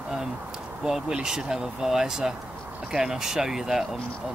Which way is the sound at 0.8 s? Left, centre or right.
Centre.